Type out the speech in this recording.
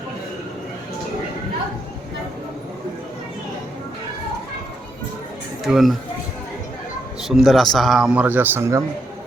इथून सुंदर असा हा अमरजा संगम.